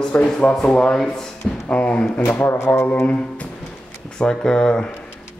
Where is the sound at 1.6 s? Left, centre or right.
Left.